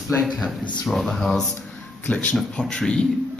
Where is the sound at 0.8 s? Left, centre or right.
Centre.